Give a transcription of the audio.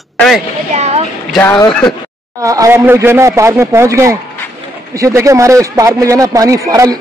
अरे जाओ। अब हम लोग जो है ना पार्क में पहुंच गए। पीछे देखे हमारे इस पार्क में जो है ना पानी फुहारा।